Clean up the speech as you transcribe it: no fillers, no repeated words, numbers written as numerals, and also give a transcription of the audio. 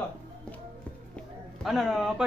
Ano na pa?